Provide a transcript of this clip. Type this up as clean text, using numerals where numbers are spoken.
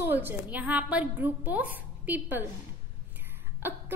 Soldier. यहाँ पर group of people है।